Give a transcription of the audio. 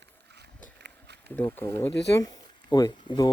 До колодязя. Ой, до.